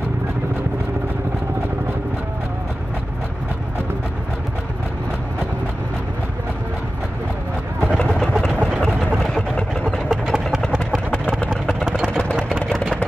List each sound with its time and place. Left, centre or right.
8.1 s vehicle: centre
11.1 s a sound: left
12.1 s vehicle: centre